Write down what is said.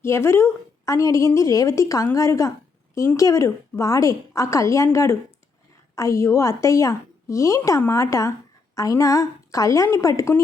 ఎవరు అని అడిగింది రేవతి కంగారుగా. ఇంకెవరు, వాడే ఆ కళ్యాణ్ గాడు. అయ్యో అత్తయ్య, ఏంటా మాట? అయినా కళ్యాణ్ని పట్టుకుని.